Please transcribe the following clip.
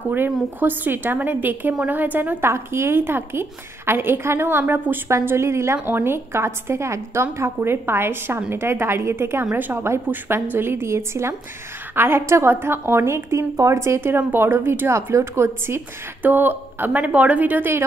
ঠাকুরের মুখশ্রীটা মানে দেখে মনে হয় যেন তাকিয়েই থাকি। আর এখানেও আমরা পুষ্পাঞ্জলি দিলাম অনেক কাছ থেকে, একদম ঠাকুরের পায়ের সামনেটায় দাঁড়িয়ে থেকে আমরা সবাই পুষ্পাঞ্জলি দিয়েছিলাম। আর একটা কথা, অনেক দিন পর যেহেতু এরকম বড় ভিডিও আপলোড করছি, তো মানে বড় ভিডিওতে।